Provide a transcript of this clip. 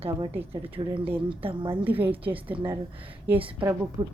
కాబట్టి ఇక్కడ చూడండి ఎంతమంది వెయిట్ చేస్తున్నారు. యేసు ప్రభు.